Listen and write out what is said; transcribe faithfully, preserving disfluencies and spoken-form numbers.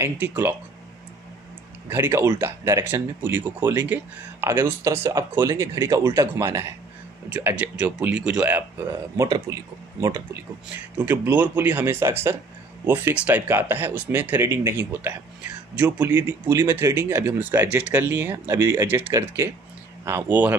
Anti clock, घड़ी का उल्टा डायरेक्शन में पुली को खोलेंगे। अगर उस तरह से आप खोलेंगे, घड़ी का उल्टा घुमाना है जो जो पुली को, जो आप मोटर पुली को मोटर पुली को क्योंकि ब्लोअर पुली हमेशा अक्सर वो फिक्स टाइप का आता है, उसमें थ्रेडिंग नहीं होता है। जो पुली पुली में थ्रेडिंग है, अभी हम उसको एडजस्ट कर लिए हैं। अभी एडजस्ट करके हाँ वो।